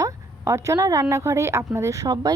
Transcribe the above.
অর্চনার রান্নাঘরে আপনাদের সবাই।